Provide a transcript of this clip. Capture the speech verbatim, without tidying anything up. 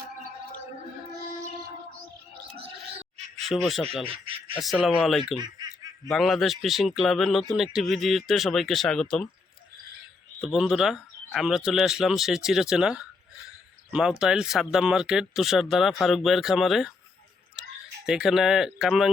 শুভ সকাল, আসসালামু আলাইকুম। বাংলাদেশ ফিশিং ক্লাবের নতুন একটি ভিডিওতে সবাইকে স্বাগতম। তো বন্ধুরা, আমরা চলে আসলাম সেই চিরচেনা মাতুয়াইল সাদ্দাম মার্কেট, তুষারধারা ফারুক ভাইয়ের খামারে। তো এখানে কামরাঙ্গি।